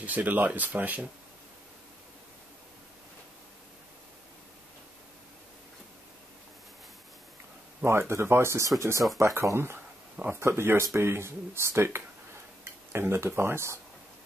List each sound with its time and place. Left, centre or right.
0.0 s speech: right
7.8 s speech: right